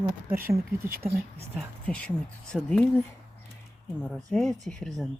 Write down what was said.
Першими квіточками. Ось так, те, що ми тут садили. І морозець, і хризантеми.